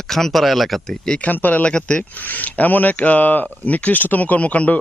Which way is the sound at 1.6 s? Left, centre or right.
Left.